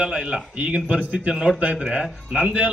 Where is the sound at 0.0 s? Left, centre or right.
Centre.